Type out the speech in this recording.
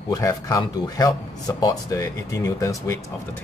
would have come to help support the 80 newtons weight of the